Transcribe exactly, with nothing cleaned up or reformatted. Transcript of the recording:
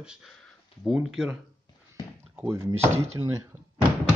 Бункер такой вместительный.